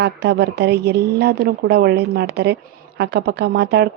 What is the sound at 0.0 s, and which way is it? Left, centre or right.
Speech, right.